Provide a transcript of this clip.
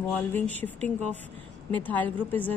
Involving shifting of methyl group is a